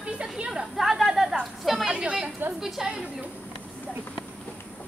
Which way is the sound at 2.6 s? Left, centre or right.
Centre.